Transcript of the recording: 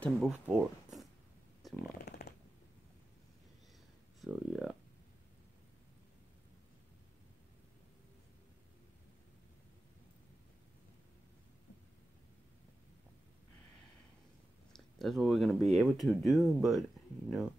September 4th tomorrow. So yeah. That's what we're gonna be able to do, but you know.